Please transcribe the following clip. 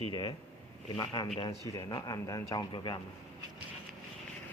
ရှိတယ်ဒီမှာ M တန်းရှိတယ်နော်။ M တန်းအကြောင်းပြောပြမယ်။